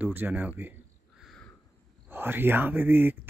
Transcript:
दूर जाना है अभी। और यहाँ पे भी एक।